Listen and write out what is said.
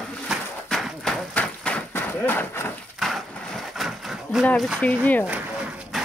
لا بتشيليها.